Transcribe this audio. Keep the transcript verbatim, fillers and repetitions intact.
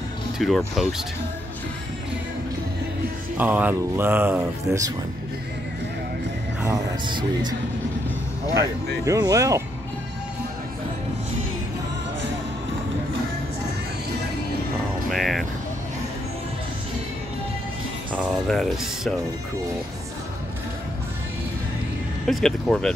Two-door post. Oh, I love this one. Oh, that's sweet. How are you? Hey. Doing well. Oh, man. Oh, that is so cool. He's got the Corvette.